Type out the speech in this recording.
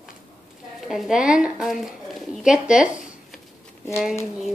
And then you get this, and then you